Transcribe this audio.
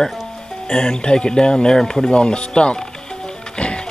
And take it down there and put it on the stump.